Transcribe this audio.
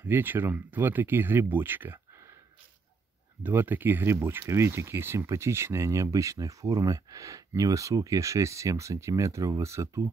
Вечером два таких грибочка. Два таких грибочка. Видите, какие симпатичные, необычной формы. Невысокие, 6-7 сантиметров в высоту.